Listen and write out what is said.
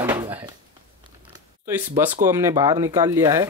लिया है। तो इस बस को हमने बाहर निकाल लिया है।